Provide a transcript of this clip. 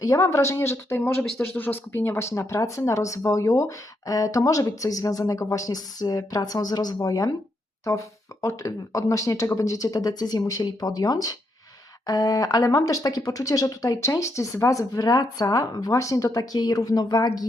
Ja mam wrażenie, że tutaj może być też dużo skupienia właśnie na pracy, na rozwoju. To może być coś związanego właśnie z pracą, z rozwojem. To odnośnie czego będziecie te decyzje musieli podjąć. Ale mam też takie poczucie, że tutaj część z Was wraca właśnie do takiej równowagi.